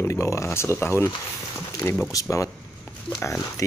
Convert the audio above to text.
Di bawah 1 tahun. Ini bagus banget, anti.